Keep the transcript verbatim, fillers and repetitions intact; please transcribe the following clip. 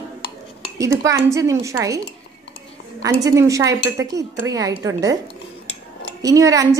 ഇതിപ്പോൾ അഞ്ച് നിമിഷമായി. അഞ്ച് നിമിഷമായപ്പോഴത്തേക്ക് ഇത്രയും ആയിട്ടുണ്ട്. ഇനി ഒരു അഞ്ച്.